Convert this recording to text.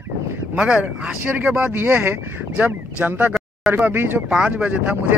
मगर आश्चर्य के बात यह है, जब जनता कर्फ्यू अभी जो 5 बजे था, मुझे।